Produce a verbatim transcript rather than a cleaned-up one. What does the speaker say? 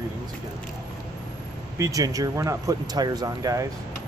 Readings again. Be ginger. We're not putting tires on, guys.